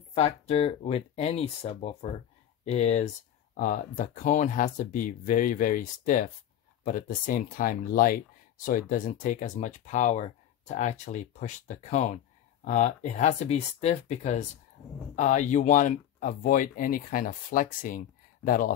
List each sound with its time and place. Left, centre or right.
0.1 s speech: centre